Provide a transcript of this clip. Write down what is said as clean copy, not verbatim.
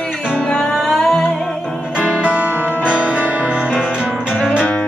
Night.